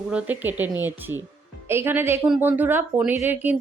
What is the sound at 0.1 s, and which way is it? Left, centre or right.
A woman's voice, centre.